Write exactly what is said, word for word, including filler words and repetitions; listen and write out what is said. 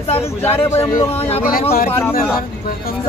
जा रहे भाई हम लोग यहाँ पर पार्किंग।